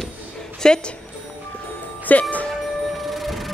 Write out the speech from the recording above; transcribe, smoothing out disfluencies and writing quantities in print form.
Sit. Sit.